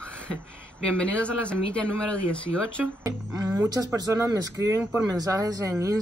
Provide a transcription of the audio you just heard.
Bienvenidos a la semilla número 18. Muchas personas me escriben por mensajes en